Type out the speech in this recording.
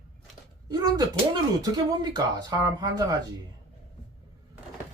이런데 돈을 어떻게 법니까? 사람 환장하지.